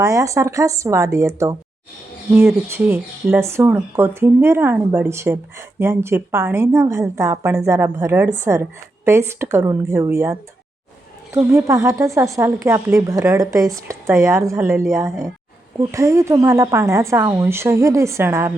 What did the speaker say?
शेवायासारखा स्वाद येतो. मिरची, लसूण, कोथिंबीर आणि बडीशेप यांची पाणी न घालता आपण जरा भरडसर पेस्ट करून घेऊयात. तुम्ही पाहतच असाल की आपली भरड पेस्ट तयार झालेली आहे. कुठेही तुम्हाला पाण्याचा अंशही दिसणार.